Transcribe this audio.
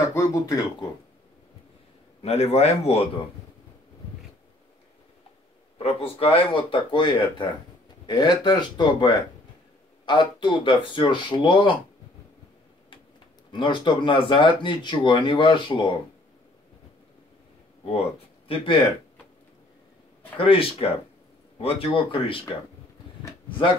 Такую бутылку. Наливаем воду. Пропускаем вот такое это. Это чтобы оттуда все шло, но чтобы назад ничего не вошло. Вот. Теперь крышка. Вот его крышка.